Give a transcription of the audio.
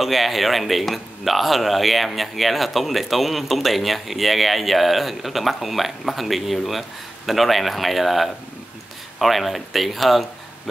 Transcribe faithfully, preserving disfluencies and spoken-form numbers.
Ga thì rõ ràng điện đỡ hơn là ga nha, ga rất là tốn điện, tốn tốn tiền nha, ga ga giờ rất là, rất là mắc không các bạn, mắc hơn điện nhiều luôn á. Nên rõ ràng là thằng này là rõ ràng là tiện hơn.